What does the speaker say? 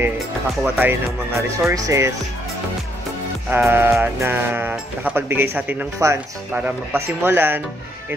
Nakakuha tayo ng mga resources na nakapagbigay sa atin ng funds para mapasimulan.